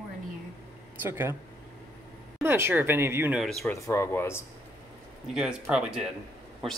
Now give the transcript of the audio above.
In here. It's okay. I'm not sure if any of you noticed where the frog was. You guys probably did. We're